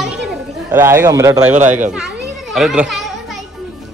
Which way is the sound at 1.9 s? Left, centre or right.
Centre.